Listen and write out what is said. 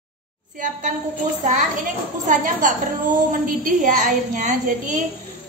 Siapkan kukusan. Ini kukusannya nggak perlu mendidih ya airnya. Jadi